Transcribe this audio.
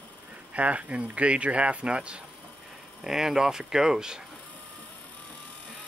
Engage your half nuts, and off it goes.